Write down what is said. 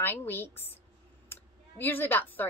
9 weeks, usually about